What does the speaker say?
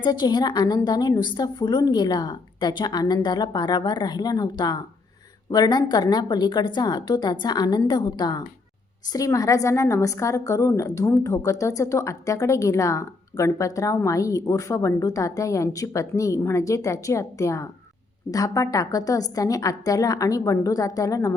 त्याचा चेहरा आनंदाने नुसता फुलून गेला. त्याच्या आनंदाला पारावार राहिला नव्हता. वर्णन करण्यापलीकडचा तो त्याचा आनंद होता. श्रीमहाराजांना नमस्कार करून धूम ठोकतच तो आत्याकडे गेला. गणपतराव माई उर्फ बंडूतात्या यांची पत्नी म्हणजे त्याची आत्या. धापा टाकतच त्याने आत्याला आणि बंडूतात्याला.